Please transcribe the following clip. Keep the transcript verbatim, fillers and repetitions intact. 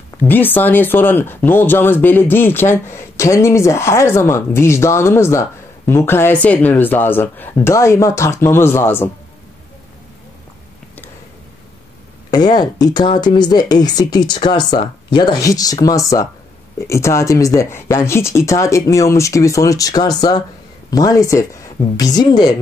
Bir saniye sonra ne olacağımız belli değilken kendimizi her zaman vicdanımızla mukayese etmemiz lazım. Daima tartmamız lazım. Eğer itaatimizde eksiklik çıkarsa ya da hiç çıkmazsa, itaatimizde yani hiç itaat etmiyormuş gibi sonuç çıkarsa maalesef bizim de